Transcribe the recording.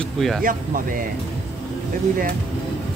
Bu ya. Yapma be. Öyle.